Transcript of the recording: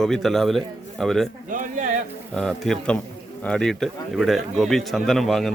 ഗോപി തലാവിൽ അവർ തീർത്ഥം ആടിയിട്ട് ഇവിടെ ഗോപി ചന്ദനം വാങ്ങുന്ന.